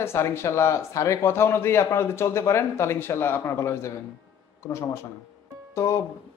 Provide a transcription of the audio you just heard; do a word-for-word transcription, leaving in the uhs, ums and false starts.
Sir ইনশাল্লাহ স্যারের কথা অনুযায়ী আপনারা যদি চলতে পারেন তাহলে ইনশাল্লাহ আপনারা ভালো হয়ে যাবেন, কোনো সমস্যা না। তো।